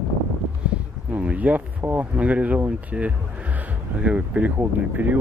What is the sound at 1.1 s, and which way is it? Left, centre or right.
Speech, centre.